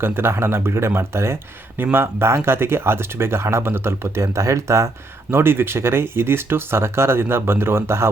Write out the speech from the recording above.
ಕಂತಿನ ಹಣನ ಬಿಡುಗಡೆ ಮಾಡ್ತಾರೆ. ನಿಮ್ಮ ಬ್ಯಾಂಕ್ ಖಾತೆಗೆ ಆದಷ್ಟು ಬೇಗ ಹಣ ಬಂದು ತಲುಪುತ್ತೆ ಅಂತ ಹೇಳ್ತಾ, ನೋಡಿ ವೀಕ್ಷಕರೇ, ಇದಿಷ್ಟು ಸರ್ಕಾರದಿಂದ ಬಂದಿರುವಂತಹ.